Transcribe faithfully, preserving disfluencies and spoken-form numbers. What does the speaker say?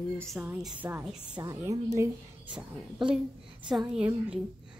Cyan, cyan, cyan, blue, cyan, blue, cyan, blue.